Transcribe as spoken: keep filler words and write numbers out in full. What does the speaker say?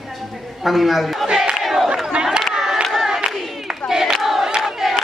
A mi madre.